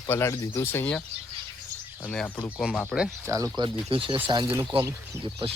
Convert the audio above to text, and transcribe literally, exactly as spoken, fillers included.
પલાળી દીધું છે અહીંયા અને આપણું કોમ આપણે ચાલુ કરી દીધું છે, સાંજનું કોમ જે પશુ.